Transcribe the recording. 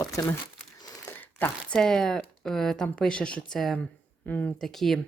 Хлопцями. Так, це там пише, що це такі.